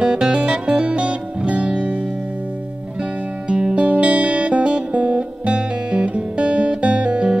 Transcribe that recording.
(no speech)